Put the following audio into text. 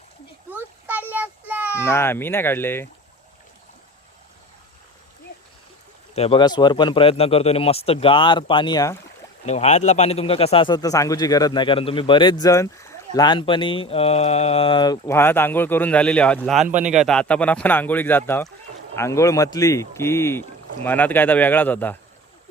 तूच काढले असला. नाही, मी नाही काढले. ते बघा, स्वर पण प्रयत्न करतो आणि मस्त गार पाणी हा. आणि व्हाळातला पाणी तुमका कसं असत तर सांगूची गरज नाही, कारण तुम्ही बरेच जण लहानपणी व्हाळात आंघोळ करून झालेले आहात. लहानपणी काय, तर आता पण आपण आंघोळीक जाता. आंघोळ म्हटली की मनात काय तर वेगळाच होता.